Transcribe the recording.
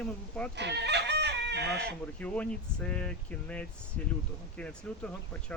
Випадку в нашому регіоні це кінець лютого. Кінець лютого, початок.